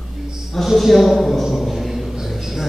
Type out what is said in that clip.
Asociado con los conocimientos tradicionales.